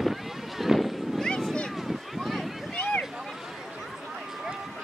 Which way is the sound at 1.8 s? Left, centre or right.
Centre.